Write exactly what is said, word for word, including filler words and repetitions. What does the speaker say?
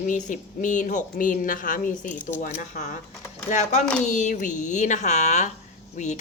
มี สิบ มิลหกมิลนะคะ มี สี่ ตัวนะคะ แล้วก็มีหวีนะคะ หวี